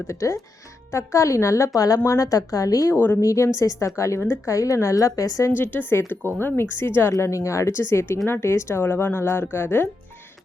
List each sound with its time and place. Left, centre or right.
0.1 s a woman's voice: left
2.9 s speech: left
3.2 s a woman's voice: left
5.5 s speech: left
7.2 s speech: left